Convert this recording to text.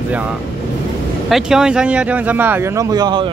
这样啊。哎，天文山也天文山嘛，原装不要好。